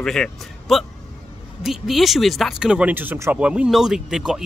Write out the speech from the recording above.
Over here. But the issue is that's going to run into some trouble, and we know they've got